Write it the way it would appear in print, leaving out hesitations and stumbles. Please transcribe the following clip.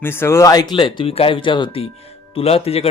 मी सगळं ऐकलंय, तुम्ही काय विचार होती. तुला तिच्याकडे.